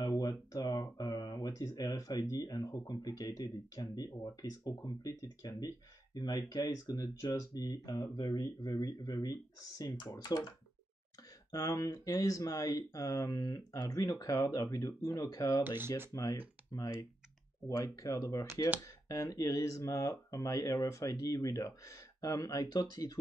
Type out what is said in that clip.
What is RFID and how complicated it can be, or at least how complete it can be. In my case, it's gonna just be very, very, very simple. So here is my Arduino card, Arduino Uno card. I get my white card over here, and here is my RFID reader. I thought it